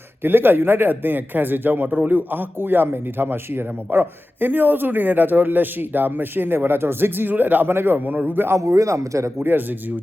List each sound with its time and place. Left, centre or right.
0.2 s a man's voice: right
7.7 s speech: right
7.9 s a man's voice: right
8.5 s a man's voice: right
9.4 s speech: right